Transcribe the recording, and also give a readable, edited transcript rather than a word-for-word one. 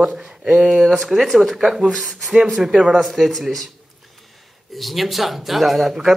Вот, расскажите, вот как вы с немцами первый раз встретились? Z Niemcami, tak? Да.